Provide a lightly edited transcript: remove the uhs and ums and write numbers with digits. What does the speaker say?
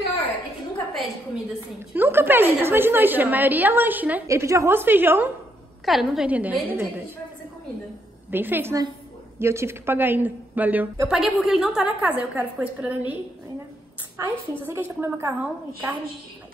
Pior é que nunca pede comida assim. Tipo, nunca pede, principalmente de noite. A maioria é lanche, né? Ele pediu arroz, feijão. Cara, eu não tô entendendo. Bem no dia que a gente vai fazer comida. Bem feito, né? E eu tive que pagar ainda. Valeu. Eu paguei porque ele não tá na casa. Aí o cara ficou esperando ali. Aí, né? Ah, enfim, só sei que a gente vai comer macarrão e carne.